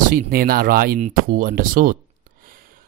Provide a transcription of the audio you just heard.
Jesuh hnenah ra in thu an ra sut.